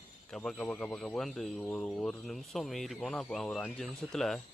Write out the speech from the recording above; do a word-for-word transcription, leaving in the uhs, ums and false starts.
கப கப கப கபன்ட்டு ஒரு ஒரு நிமிஷம் மீறி போனால் ஒரு அஞ்சு நிமிஷத்தில்.